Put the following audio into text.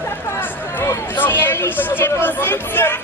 Przyjęliście pozycję?